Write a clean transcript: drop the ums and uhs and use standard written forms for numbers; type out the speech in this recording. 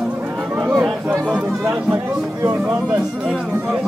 Άμα κάνεις αυτό το πράγμα και σε δύο νότας, έχεις.